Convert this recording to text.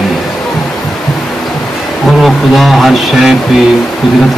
है और वो खुदा हर शय पे कुदरत।